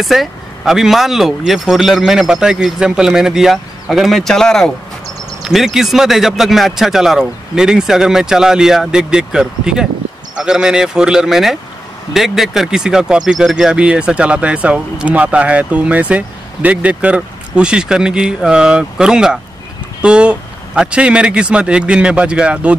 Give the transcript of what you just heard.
जैसे अभी मान लो ये फोर व्हीलर मैंने बताया कि एग्जाम्पल मैंने दिया, अगर मैं चला रहा हूँ, मेरी किस्मत है जब तक मैं अच्छा चला रहा हूँ, निरिंग से अगर मैं चला लिया देख देख कर, ठीक है, अगर मैंने ये फोर व्हीलर मैंने देख देख कर किसी का कॉपी करके अभी ऐसा चलाता है, ऐसा घुमाता है, तो मैं इसे देख देख कर कोशिश करने की करूँगा तो अच्छे ही मेरी किस्मत, एक दिन में बच गया, दो।